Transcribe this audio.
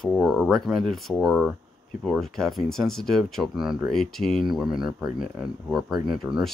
Recommended for people who are caffeine sensitive, children under 18, women are pregnant and who are pregnant or nursing.